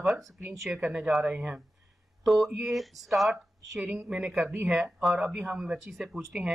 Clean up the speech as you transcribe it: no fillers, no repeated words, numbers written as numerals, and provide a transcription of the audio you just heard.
पर screen share करने जा रहे हैं। तो ये स्टार्ट शेयरिंग मैंने कर दी है और अभी हम बच्ची से पूछते हैं।